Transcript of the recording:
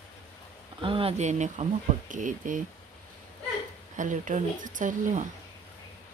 À thì này không có bật kỹ thì hay là cho nó chơi luôn.